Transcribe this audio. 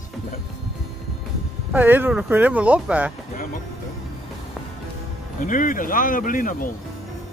Hij is ook nog gewoon helemaal op, hè. Ja, makkelijk hè. En nu de rare Berliner bol.